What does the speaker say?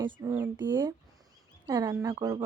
দিয়ে রান্না করব।